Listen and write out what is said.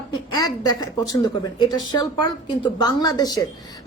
আপনি এক দেখায় পছন্দ করবেন। এটা শেল পার্ল, কিন্তু বাংলাদেশের।